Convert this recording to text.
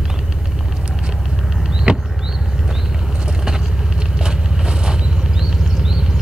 (no speech)